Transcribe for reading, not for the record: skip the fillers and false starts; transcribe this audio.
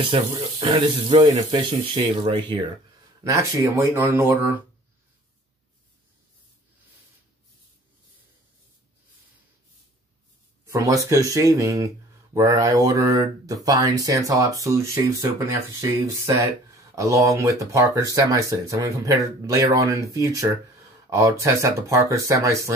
This is really an efficient shaver right here. And actually, I'm waiting on an order from West Coast Shaving, where I ordered the fine Santal Absolute Shave Soap and Aftershave set along with the Parker Semi-Slim. So I'm going to compare it later on in the future. I'll test out the Parker Semi-Slim.